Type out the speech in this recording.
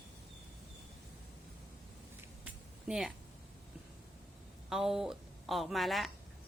เนี่ย เอาออกมาแล้ว